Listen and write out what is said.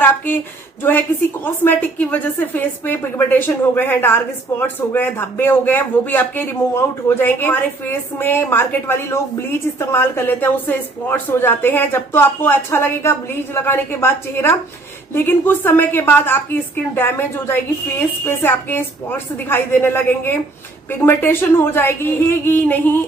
आपके जो है किसी कॉस्मेटिक की वजह से फेस पे पिगमेंटेशन हो गए हैं, डार्क स्पॉट्स हो गए, धब्बे हो गए, वो भी आपके रिमूव आउट हो जाएंगे। हमारे फेस में मार्केट वाली लोग ब्लीच इस्तेमाल कर लेते हैं, उससे स्पॉट्स हो जाते हैं। जब तो आपको अच्छा लगेगा ब्लीच लगाने के बाद चेहरा, लेकिन कुछ समय के बाद आपकी स्किन डैमेज हो जाएगी, फेस पे से आपके स्पॉट्स दिखाई देने लगेंगे, पिगमेंटेशन हो जाएगी, ही नहीं।